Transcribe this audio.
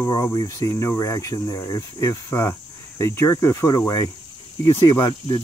Overall, we've seen no reaction there. If they jerk their foot away, you can see about the